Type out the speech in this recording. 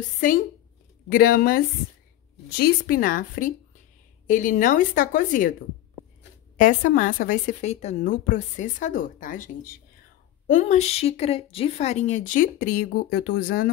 100 gramas de espinafre, ele não está cozido. Essa massa vai ser feita no processador, tá, gente? Uma xícara de farinha de trigo, eu tô usando.